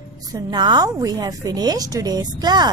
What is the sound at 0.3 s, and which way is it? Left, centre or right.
A woman's voice, centre.